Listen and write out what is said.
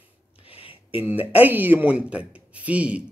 ان اي منتج فيه.